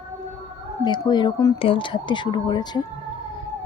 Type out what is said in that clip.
দেখো এরকম তেল ছাড়তে শুরু করেছে।